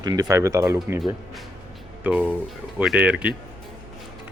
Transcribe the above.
25-এ তারা লোক নিবে, তো ওইটাই আর কি।